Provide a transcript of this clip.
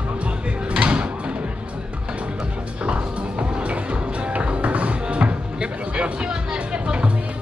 Qué precioso.